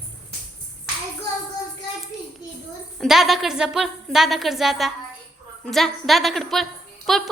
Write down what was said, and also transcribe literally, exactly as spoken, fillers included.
आई गोल गोल काय फिरते दोन. दादाकडे जा, पळ दादाकडे जा आता, जा दादाकडे पळ पळ.